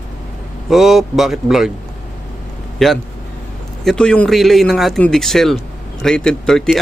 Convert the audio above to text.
Oh, bakit blurred? Yan. Ito yung relay ng ating Dixell, rated 30.